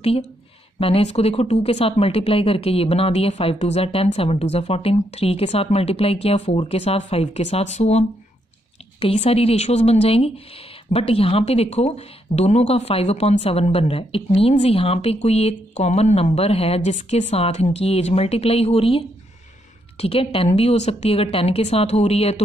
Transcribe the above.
है। मैंने इसको देखो 2 के साथ मल्टीप्लाई करके ये बना दिया, 5 2 ज़ा 10, 7 2 ज़ा 14, 3 के साथ मल्टीप्लाई किया, 4 के साथ, 5 के साथ, सो ऑन। कई सारी रेशियोज बन जाएंगी। बट यहाँ पे देखो दोनों का 5/7 बन रहा है। It means यहाँ पे कोई एक कॉमन नंबर है जिसके साथ इनकी एज मल्टीप्लाई हो रही है। ठीक है, 10 भी हो सकती है, अगर 10 के साथ हो रही है तो।